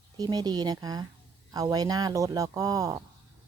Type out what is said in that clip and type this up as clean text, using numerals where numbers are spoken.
ที่ไม่ดีนะคะ เอาไว้หน้ารถแล้วก็